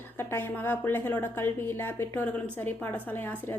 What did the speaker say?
கட்டாயமாக பிள்ளைகளோட கல்வியில் பெற்றோர்களும் சரி, பாடசாலை ஆசிரியர்.